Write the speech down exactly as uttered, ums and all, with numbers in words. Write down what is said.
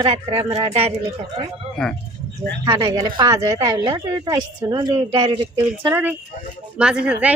রাত্রে আমরা ডায়েরি লেখাতে হ্যাঁ। যে থানায় গেলে পাওয়া যায়, তাই বললে আসছো না, ডায়েরি লিখতে বলছিল, মাঝে সাঝে।